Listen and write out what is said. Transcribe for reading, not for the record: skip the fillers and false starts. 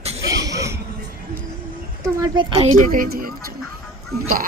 তোমার পেটটা এই দেখ, এই যে একজন।